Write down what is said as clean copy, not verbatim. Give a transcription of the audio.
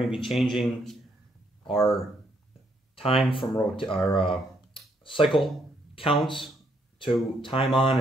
To be changing our time from our cycle counts to time on.